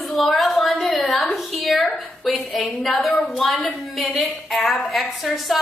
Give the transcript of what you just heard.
Laura London, and I'm here with another 1-minute ab exercise.